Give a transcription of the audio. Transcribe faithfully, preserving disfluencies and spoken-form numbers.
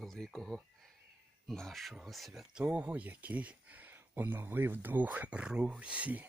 Великого нашого святого, який оновив дух Русі.